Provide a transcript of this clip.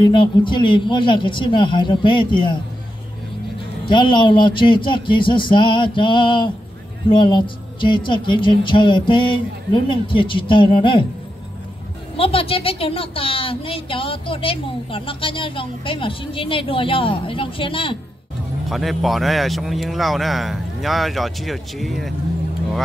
Nó cũng chỉ là mỗi giờ cái chuyện là hai đứa bé thì cho lâu là chơi cho cái xa xa cho luôn là chơi cho cái chân chơi bé lúc năng thiệt chỉ tờ nó đấy. Mỗi bà chơi bé cho nó ta nên cho tôi đây mù còn nó cái nhau rong bé mà sinh chín này đùa cho rong xe nè. Họ này bỏ nó xong những lâu nè, nhớ rõ chỉ.